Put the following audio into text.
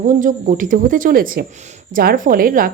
যোগ গঠিত হতে চলেছে, যার ফলে।